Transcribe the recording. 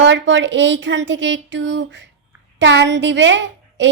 দেওয়ার পর এইখান থেকে একটু টান দিবে।